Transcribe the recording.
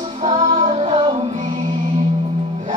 Follow me.